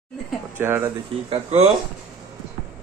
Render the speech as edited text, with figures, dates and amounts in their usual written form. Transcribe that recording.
ওর চেহারাটা দেখি কাকু।